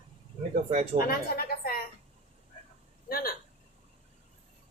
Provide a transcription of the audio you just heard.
นี่กาแฟชง อันนั้นใช่ไหมกาแฟ นั่นอ่ะ